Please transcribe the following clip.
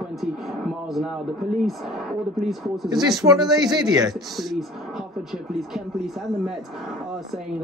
20 miles an hour. The police, all the police forces. Is this one of these idiots? Police, Hertfordshire Police, Kent Police and the Met are saying.